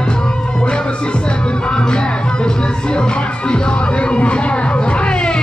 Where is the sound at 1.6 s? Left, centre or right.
Left.